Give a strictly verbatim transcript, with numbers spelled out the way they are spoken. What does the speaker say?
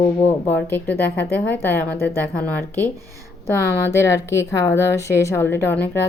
বরকে একটু দেখাতে হয়, তাই আমাদের দেখানো আর কি। তো আমাদের আর কি খাওয়া দাওয়া শেষ, অলরেডি অনেক রাত।